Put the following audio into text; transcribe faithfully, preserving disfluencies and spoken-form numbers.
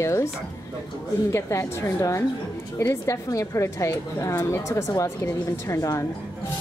We can get that turned on. It is definitely a prototype. Um, it took us a while to get it even turned on.